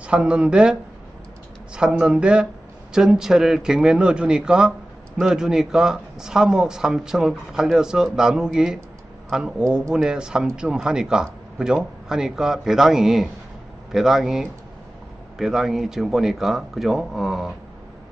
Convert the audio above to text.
샀는데 전체를 경매 넣어주니까 3억 3천을 팔려서 나누기 한 5분의 3쯤 하니까, 그죠? 하니까 배당이 지금 보니까, 그죠?